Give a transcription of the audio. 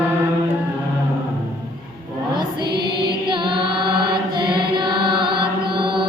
Wasika.